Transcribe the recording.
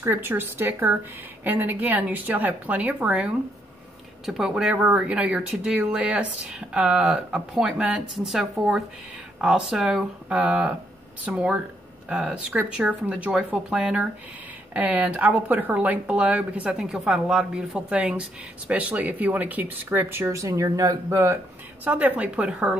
Scripture sticker. And then again, you still have plenty of room to put whatever, you know, your to-do list, appointments and so forth. Also, some more scripture from the Joyful Planner. And I will put her link below because I think you'll find a lot of beautiful things, especially if you want to keep scriptures in your notebook. So I'll definitely put her